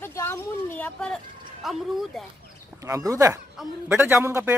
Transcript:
जामुन नहीं है पर अमरूद है। अमरूद है बेटा, जामुन का पेड़।